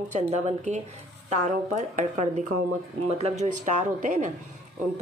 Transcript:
चंदा बन के तारों पर अड़कर दिखाऊं, मतलब जो स्टार होते हैं ना उन।